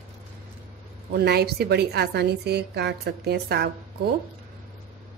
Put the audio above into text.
और नाइफ से बड़ी आसानी से काट सकते हैं साग को।